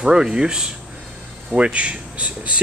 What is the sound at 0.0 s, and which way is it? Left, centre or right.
Speech, centre.